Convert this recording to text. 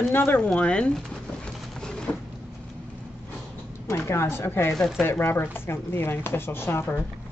Another one. Oh my gosh. Okay, that's it. Robert's going to be my official shopper.